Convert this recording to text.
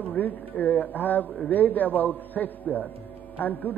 Have read about Shakespeare, and today.